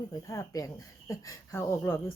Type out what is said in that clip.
ข่อยทาแป้ง ขาวออกหลอกอยู่